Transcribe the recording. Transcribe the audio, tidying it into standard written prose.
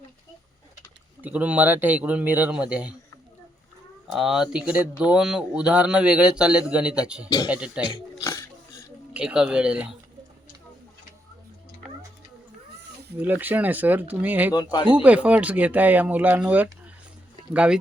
तिकडून मराठी आहे, इकडून मिररमध्ये आहे. तिकडे दोन उदाहरणं वेगळे चाललेत गणिताचे at a time, एका वेळेला. विलक्षण आहे सर, तुम्ही हे दोन पाढे लिहिलं. खूप एफर्ट्स घेताय या मुलांवर. गावी.